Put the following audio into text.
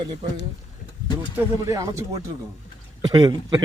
இப்போ ஒரு உத்தரப்படி அணைச்சு போட்டிருக்கோம்.